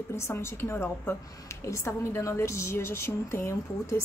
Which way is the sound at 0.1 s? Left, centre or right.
Left.